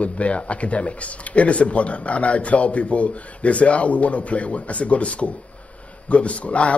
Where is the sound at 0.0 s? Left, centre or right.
Left.